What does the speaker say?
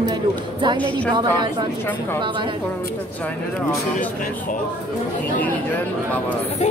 Ձայների բավարարվածություն, որովհետև ձայները առանց մեր թիմի էլ բավարար են։